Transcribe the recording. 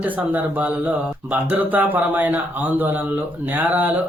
సందర్భాలలో భద్రతాపరమైన ఆందోళనలు, నేరాలు.